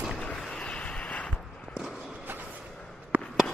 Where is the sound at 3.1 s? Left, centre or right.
Right.